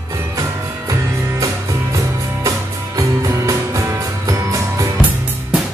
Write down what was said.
(no speech)